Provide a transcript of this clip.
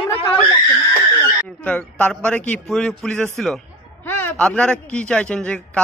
তারপরে কি পুলিশ এসেছিল? হ্যাঁ। আপনারা কি চাইছেন যে?